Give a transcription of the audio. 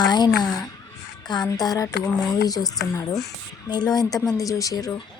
ఆయన కాంతారా 2 మూవీ చూస్తున్నాడు. మీలో ఎంతమంది చూసిర్రు?